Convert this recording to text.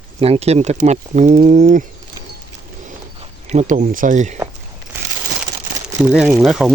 หนังเค็มจักมัดหนึ่ง มาต้มใส่ มื้อแลงแล้วเขา